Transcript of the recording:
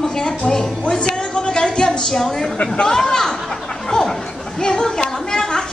给他赔。为啥你讲欲共你欠笑呢？无啦，吼，你好额人欲来共。